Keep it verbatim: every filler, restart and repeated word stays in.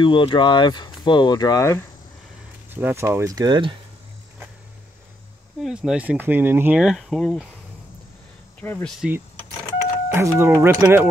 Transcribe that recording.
Two-wheel drive, four-wheel drive. So that's always good. It's nice and clean in here. Driver's seat has a little rip in it.